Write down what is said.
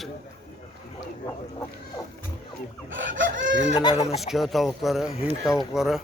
Hindilerimiz, köy tavukları, Hint tavukları.